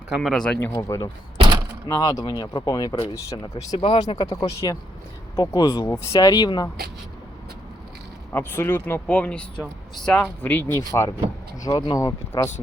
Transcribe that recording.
Камера заднього виду. Нагадування про повний привід ще на кришці багажника також є. По кузову вся рівна. Абсолютно повністю. Вся в рідній фарбі. Жодного підкрасу.